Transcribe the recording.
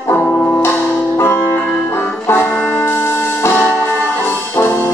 (no speech)